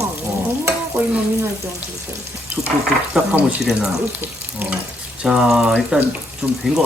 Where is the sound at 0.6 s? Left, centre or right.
Centre.